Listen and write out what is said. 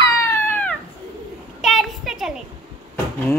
Terrace पे चले।